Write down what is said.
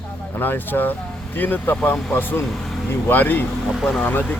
आणि अशा तीन तपांपासून ही वारी आपण अनादी.